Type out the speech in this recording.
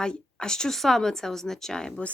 А що саме це означає? Бо